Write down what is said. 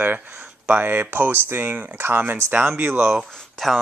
By posting comments down below telling